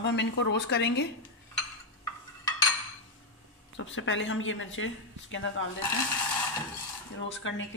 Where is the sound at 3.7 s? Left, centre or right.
Left.